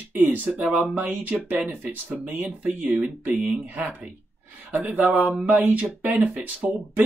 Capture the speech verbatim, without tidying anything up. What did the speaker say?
Is that there are major benefits for me and for you in being happy, and that there are major benefits for being.